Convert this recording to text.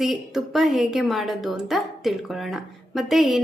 ತುಪ್ಪ ಹೇಗೆ ಮಾಡೋದು ಅಂತ ತಿಳ್ಕೊಳ್ಳೋಣ. ಮತ್ತು.